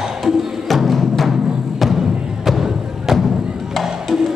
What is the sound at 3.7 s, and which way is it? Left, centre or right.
Music, centre.